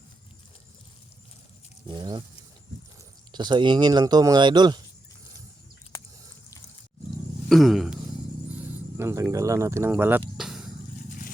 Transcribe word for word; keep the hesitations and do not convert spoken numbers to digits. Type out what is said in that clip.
Yan. Sasaingin lang to mga idol. Nang tanggalan natin ang balat.